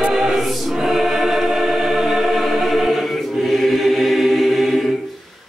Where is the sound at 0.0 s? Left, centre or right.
Centre.